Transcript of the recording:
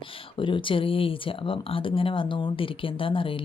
ഒരു ചെറിയ ഈച്ച. അപ്പം അതിങ്ങനെ വന്നുകൊണ്ടിരിക്കും, എന്താണെന്നറിയില്ല.